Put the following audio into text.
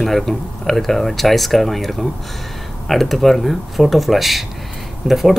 இருக்கும், அதுக்காக சாய்ஸ்க்காக வாங்கியிருக்கோம். அடுத்து பாருங்கள், ஃபோட்டோ ஃப்ளாஷ். இந்த ஃபோட்டோ